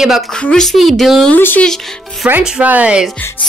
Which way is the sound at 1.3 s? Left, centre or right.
Left.